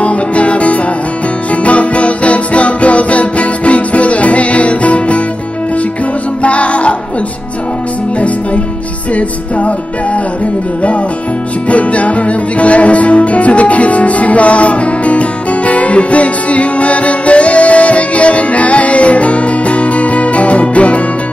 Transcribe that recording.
Without a fight. She mumbles and stumbles and speaks with her hands. She covers her mouth when she talks, and last night she said she thought about ending it all. She put down her empty glass, into the kitchen she walked. You think she went in there to get a knife or a gun?